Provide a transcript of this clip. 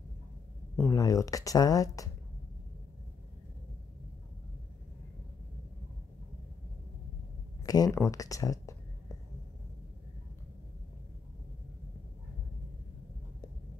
אולי עוד קצת. כן, עוד קצת.